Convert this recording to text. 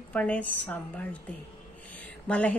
पणे सांभाळते. मला हे.